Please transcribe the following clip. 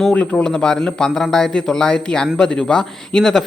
100 litre കൊള്ളുന്ന ബാരലിന് 12,950 രൂപ. ഇന്നത്തെ.